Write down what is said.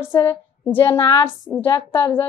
যে nurse, doctor.